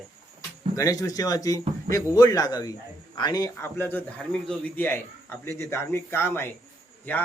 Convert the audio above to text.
गणेश उत्सवाची एक ओढ लागावी आणि आपला जो धार्मिक जो विधी आहे, आपले जे धार्मिक काम आहे या.